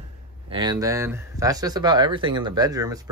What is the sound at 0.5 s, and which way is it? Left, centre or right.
Speech, centre.